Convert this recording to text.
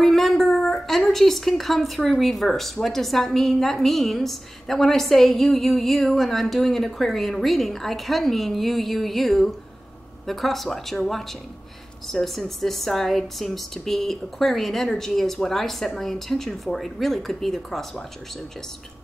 Remember, energies can come through reversed. What does that mean? That means that when I say you, you, you, and I'm doing an Aquarian reading, I can mean you, you, you, the crosswatcher watching. So since this side seems to be Aquarian energy is what I set my intention for, it really could be the crosswatcher. So just